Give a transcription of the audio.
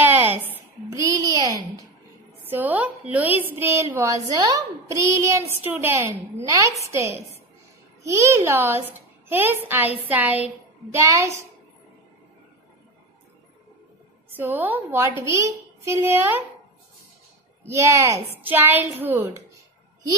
Yes, brilliant. So, Louis Braille was a brilliant student. Next is, he lost his eyesight dash. So, what we fill here? Yes, childhood. He